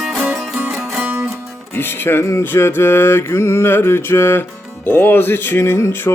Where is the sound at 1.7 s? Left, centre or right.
Left.